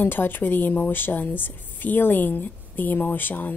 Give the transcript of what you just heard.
In touch with the emotions, feeling the emotions.